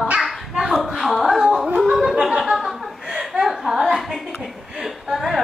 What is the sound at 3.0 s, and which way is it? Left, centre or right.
Chuckle, centre.